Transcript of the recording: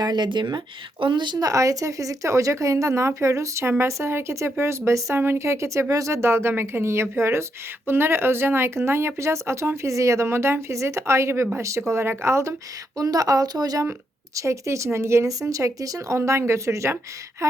İlerlediğimi. Onun dışında AYT fizikte Ocak ayında ne yapıyoruz? Çembersel hareket yapıyoruz, basit harmonik hareket yapıyoruz ve dalga mekaniği yapıyoruz. Bunları Özcan Aykın'dan yapacağız. Atom fiziği ya da modern fiziği de ayrı bir başlık olarak aldım. Bunu da Altı hocam çektiği için, hani yenisini çektiği için ondan götüreceğim. Her